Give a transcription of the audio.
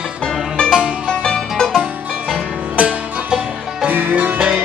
(no speech)